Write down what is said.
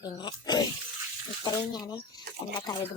പിന്നെ ഇത്രയും ഞാൻ എന്താ കഴുകും.